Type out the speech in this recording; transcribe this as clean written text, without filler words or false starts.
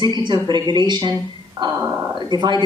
Executive regulation divided.